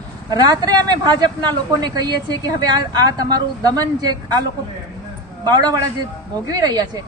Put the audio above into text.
રાત્રે અમે ભાજપના લોકોને કહીએ છીએ કે હવે આ તમારું દમન જે આ લોકો બાવળાવાળા જે ભોગવી રહ્યા છે.